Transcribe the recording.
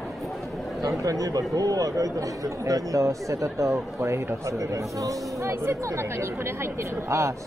簡単に言えばどうあがいても絶対に。セットとこれ一つお願いします。はい、セットの中にこれ入ってるので。あ。